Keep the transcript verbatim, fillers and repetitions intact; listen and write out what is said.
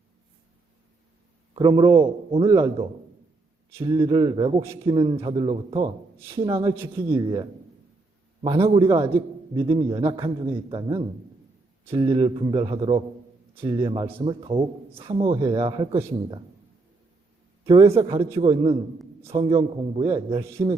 그러므로 오늘날도 진리를 왜곡시키는 자들로부터 신앙을 지키기 위해 만약 우리가 아직 믿음이 연약한 중에 있다면 진리를 분별하도록 진리의 말씀을 더욱 사모해야 할 것입니다. 교회에서 가르치고 있는 성경 공부에 열심히.